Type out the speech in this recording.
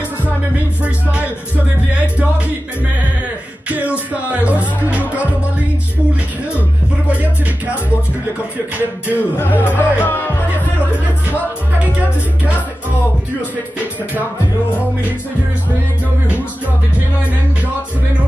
Så sig med min freestyle, så det bliver ikke doggy, men med ged style. Undskyld, nu gør du mig lige en smule ked, for du går hjem til din kæreste. Undskyld, jeg kom til at knæppe en ged. Hey, men jeg føler det lidt tomt. Jeg gik hjem til sin kæreste. Åh, dyr sex, det er ikke så klamt. Jo, homie, helt seriøst, det er ikke noget, vi husker. Vi kender hinanden godt, så det er.